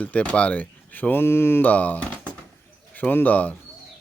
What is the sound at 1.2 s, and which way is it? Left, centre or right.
Mantra, left.